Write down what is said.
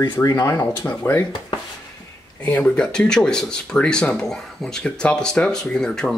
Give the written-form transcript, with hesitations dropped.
339 Ultimate Way. And we've got two choices, pretty simple. Once you get to the top of the steps, we can either turn